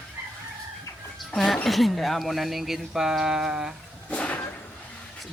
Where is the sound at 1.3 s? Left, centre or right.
Centre.